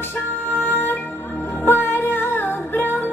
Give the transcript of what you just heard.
परब्रह्म.